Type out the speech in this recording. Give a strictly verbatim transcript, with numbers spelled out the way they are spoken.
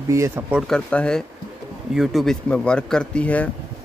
भी ये सपोर्ट करता है, यूट्यूब इसमें वर्क करती है।